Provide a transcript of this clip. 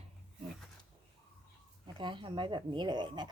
นะคะทำไว้แบบนี้เลยนะคะ